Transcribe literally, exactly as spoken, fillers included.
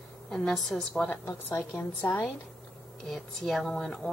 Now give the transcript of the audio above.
And this is what it looks like inside. It's yellow and orange.